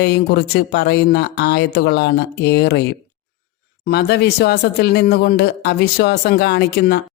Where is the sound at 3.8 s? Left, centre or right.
Left.